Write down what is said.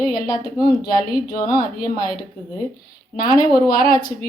எல்லாத்துக்கும் சளி ஜுரம் அதிகமாக இருக்குது. நானே ஒரு வாரம் ஆச்சு.